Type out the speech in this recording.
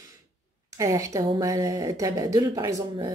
حتى هما تبادل par exemple.